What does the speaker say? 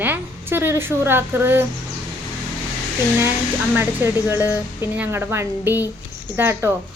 പിന്നെ ചെറിയൊരു ഷൂറാക്കറ്, പിന്നെ അമ്മയുടെ ചെടികൾ, പിന്നെ ഞങ്ങളുടെ വണ്ടി ഇതാട്ടോ.